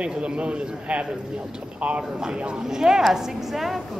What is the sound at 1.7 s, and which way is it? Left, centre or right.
Speech, right.